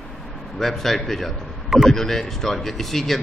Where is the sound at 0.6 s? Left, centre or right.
Centre.